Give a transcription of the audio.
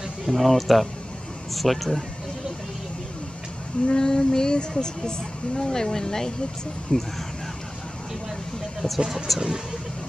You know, with that flicker? No, maybe it's because, you know, like when light hits it. No. That's what they'll tell you.